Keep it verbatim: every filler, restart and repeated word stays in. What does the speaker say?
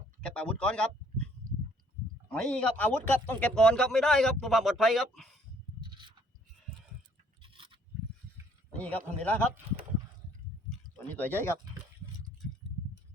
เก็บอาวุธก่อนครับ ไม่ครับอาวุธครับต้องเก็บก่อนครับไม่ได้ครับเพื่อความปลอดภัยครับ นี่ครับทำเวลาครับ ตัวนี้ตัวใหญ่ครับ